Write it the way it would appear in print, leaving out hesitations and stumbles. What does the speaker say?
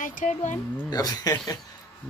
My third one.